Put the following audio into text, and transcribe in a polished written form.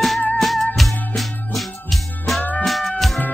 (no speech)